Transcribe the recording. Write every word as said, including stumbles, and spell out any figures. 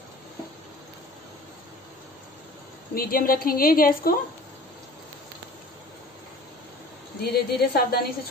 Medium रखेंगे gas को, धीरे धीरे सावधानी से।